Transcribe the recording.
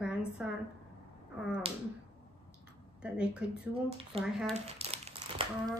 Grandson that they could do. So I have.